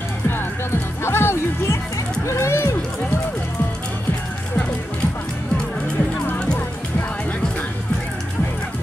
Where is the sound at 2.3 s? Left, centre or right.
Left.